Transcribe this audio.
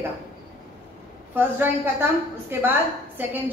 First joint खत्म, उसके बाद सेकंड।